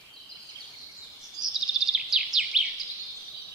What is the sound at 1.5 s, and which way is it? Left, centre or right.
Bird vocalization, centre.